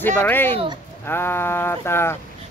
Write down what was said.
Si Bahrain. At